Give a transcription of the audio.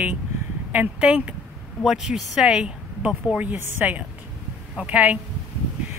And think what you say before you say it, okay?